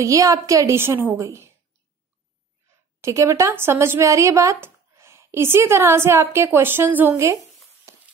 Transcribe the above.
ये आपकी एडिशन हो गई। ठीक है बेटा, समझ में आ रही है बात? इसी तरह से आपके क्वेश्चंस होंगे।